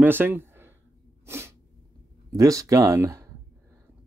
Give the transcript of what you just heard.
Missing? This gun.